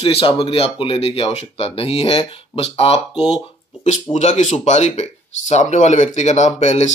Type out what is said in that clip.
सामग्री आपको लेने की आवश्यकता नहीं है। बस आपको इस पूजा की सुपारी पे सामने वाले व्यक्ति का नाम पहले से।